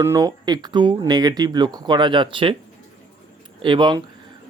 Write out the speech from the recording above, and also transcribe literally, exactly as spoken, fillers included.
জন্য একটু নেগেটিভ লক্ষ্য করা যাচ্ছে এবং।